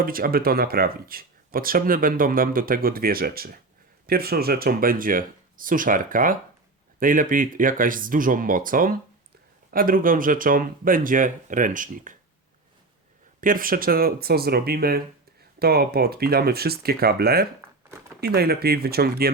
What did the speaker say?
Aby to naprawić? Potrzebne będą nam do tego dwie rzeczy. Pierwszą rzeczą będzie suszarka, najlepiej jakaś z dużą mocą, a drugą rzeczą będzie ręcznik. Pierwsze, co zrobimy, to poodpinamy wszystkie kable i najlepiej wyciągniemy.